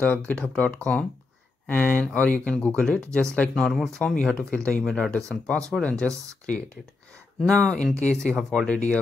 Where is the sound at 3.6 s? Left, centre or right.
Centre.